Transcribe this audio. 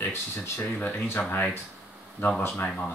Existentiële eenzaamheid, dan was mijn man.